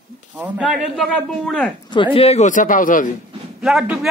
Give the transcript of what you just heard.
डाके लगा बुणे। को के घोचा पाउँछ? लाख रुपियाँ।